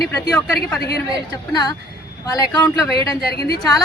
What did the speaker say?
ప్రతి ఒక్కరికి 15,000 చొప్పున వాళ్ళ అకౌంట్లో వేయడం జరిగింది. చాలా.